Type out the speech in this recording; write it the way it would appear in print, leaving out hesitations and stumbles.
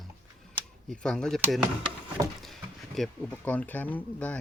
อีกฝั่งก็จะเป็น เก็บอุปกรณ์แคมป์ได้